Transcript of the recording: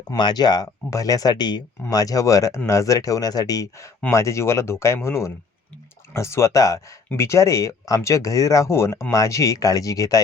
माझ्या भल्यासाठी, माझ्यावर नजर ठेवण्यासाठी, माझ्या जीवाला धोका आहे म्हणून स्वतः बिचारे आमच्या घरी राहून माझी काळजी घेत आहे.